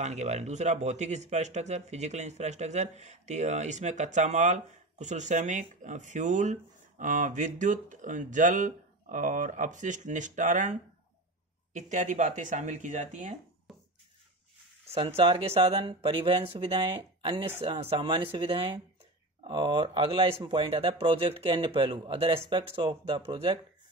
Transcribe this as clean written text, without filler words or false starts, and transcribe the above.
के बारे में। दूसरा भौतिक infrastructure, physical infrastructure, इसमें कच्चा माल, कुशल श्रमिक, फ्यूल, विद्युत, जल और अपशिष्ट निस्तारण इत्यादि बातें शामिल की जाती हैं। संचार के साधन, परिवहन सुविधाएं, अन्य सामान्य सुविधाएं। और अगला इसमें पॉइंट आता है प्रोजेक्ट के अन्य पहलू, other aspects of the project.